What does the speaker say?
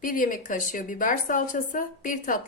1 yemek kaşığı biber salçası, 1 tatlı